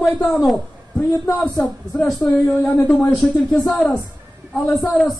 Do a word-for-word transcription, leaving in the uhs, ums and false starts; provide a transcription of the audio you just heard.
Майдану приєднався, зрештою, я не думаю, що тільки зараз, але зараз.